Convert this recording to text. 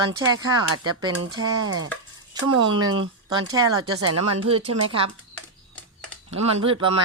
ตอนแช่ข้าวอาจจะเป็นแช่ ชั่วโมงหนึ่งตอนแช่เราจะใส่น้ำมันพืชใช่ไหมครับ น้ำมันพืชประมาณ